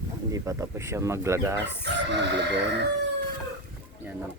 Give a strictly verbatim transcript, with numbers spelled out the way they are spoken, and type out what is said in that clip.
Hindi pa tapos siya maglagas, maglugon. Yan ang